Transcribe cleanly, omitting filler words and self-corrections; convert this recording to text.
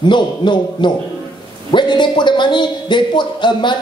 No, no, no. Where did they put the money? They put a money.